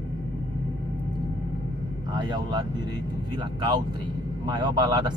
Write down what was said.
Aí ao lado direito, Villa Country, maior balada.